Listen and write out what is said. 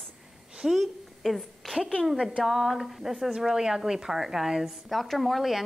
He is kicking the dog. This is really ugly part, guys. Dr. Morley.